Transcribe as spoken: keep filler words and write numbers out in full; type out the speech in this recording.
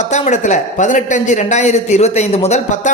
பத்தாம் இடத்துல பதினெட்டு அஞ்சு ரெண்டாயிரத்தி இருபத்தைந்து முதல் பத்தாம்.